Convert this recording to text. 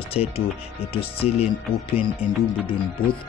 Title at Australian Open and Wimbledon both.